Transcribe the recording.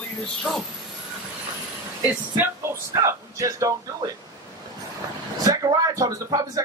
Believe it's true. It's simple stuff. We just don't do it. Zechariah told us, the prophet.